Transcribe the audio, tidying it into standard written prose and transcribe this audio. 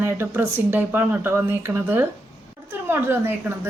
ആയിട്ട് പ്രസ്സിങ് ടൈപ്പാണ് കേട്ടോ വന്നേക്കണത്. അടുത്തൊരു മോഡൽ വന്നേക്കണത്.